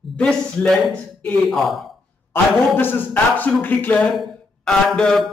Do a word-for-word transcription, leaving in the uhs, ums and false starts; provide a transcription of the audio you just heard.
this length A R. I hope this is absolutely clear, and uh,